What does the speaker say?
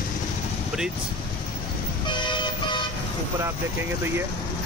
Bridge. ऊपर आप देखेंगे तो ये।